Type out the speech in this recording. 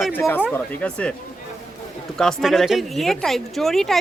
কাজ করা, ঠিক আছে? একটু কাছ থেকে দেখেন, ইয়ে টাইপ, জরি টাইপ।